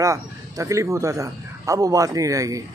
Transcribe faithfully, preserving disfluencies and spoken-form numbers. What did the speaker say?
बड़ा तकलीफ होता था, अब वो बात नहीं रहेगी।